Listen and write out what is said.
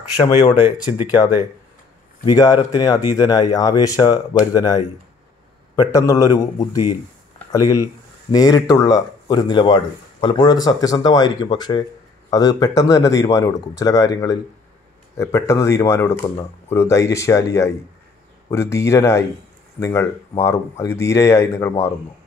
അക്ഷമയോടെ ചിന്തിക്കാതെ വികാരത്തിന് അതീതനായി, ആവേശഭരിതനായി, പെട്ടെന്നുള്ളൊരു ബുദ്ധിയിൽ അല്ലെങ്കിൽ നേരിട്ടുള്ള ഒരു നിലപാട്. പലപ്പോഴും അത് സത്യസന്ധമായിരിക്കും, പക്ഷേ അത് പെട്ടെന്ന് തന്നെ തീരുമാനമെടുക്കും. ചില കാര്യങ്ങളിൽ പെട്ടെന്ന് തീരുമാനമെടുക്കുന്ന ഒരു ധൈര്യശാലിയായി, ഒരു ധീരനായി നിങ്ങൾ മാറും, അല്ലെങ്കിൽ ധീരയായി നിങ്ങൾ മാറുന്നു.